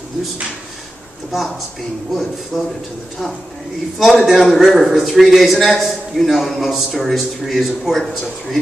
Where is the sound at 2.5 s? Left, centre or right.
Centre.